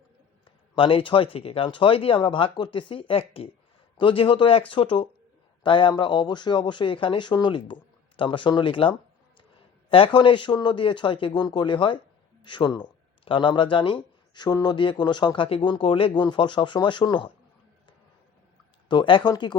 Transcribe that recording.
মানে এই 6 থেকে, কারণ 6 দিয়ে আমরা ভাগ করতেছি 1কে। তো যেহেতু 1 ছোট, তাই আমরা অবশ্যই অবশ্যই এখানে শূন্য লিখব। তো আমরা শূন্য লিখলাম। এখন এই শূন্য দিয়ে 6কে গুণ করলে হয় শূন্য, কারণ আমরা জানি শূন্য দিয়ে কোনো সংখ্যাকে গুণ করলে গুণফল সবসময় শূন্য হয়। তো এখন কি